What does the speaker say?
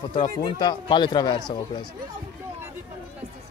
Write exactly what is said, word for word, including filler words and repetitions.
Fatto la punta, palla e traversa avevo preso.